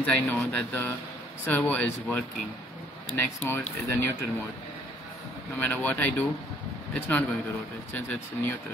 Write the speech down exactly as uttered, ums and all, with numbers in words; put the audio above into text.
I know that the servo is working. The next mode is the neutral mode. No matter what I do, it's not going to rotate since it's neutral.